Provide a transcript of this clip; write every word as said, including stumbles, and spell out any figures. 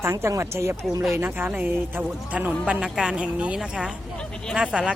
ทั้งจังหวัดชัยภูมิเลยนะคะ ในถนนบรรณาการแห่งนี้นะคะ หน้าศาลา